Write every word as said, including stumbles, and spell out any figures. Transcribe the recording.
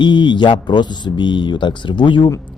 І я просто собі отак сервую.